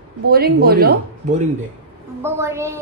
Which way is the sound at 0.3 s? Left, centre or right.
Right.